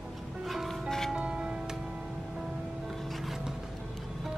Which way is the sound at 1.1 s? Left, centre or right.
Centre.